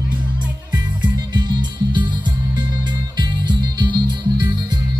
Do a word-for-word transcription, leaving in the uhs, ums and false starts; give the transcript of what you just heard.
(no speech)